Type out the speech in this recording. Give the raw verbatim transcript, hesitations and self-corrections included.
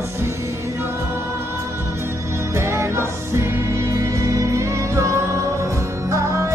Siglos de los siglos.